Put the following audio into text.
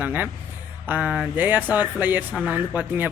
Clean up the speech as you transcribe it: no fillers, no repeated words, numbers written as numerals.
JSR flyers அண்ணா வந்து பார்த்தீங்க.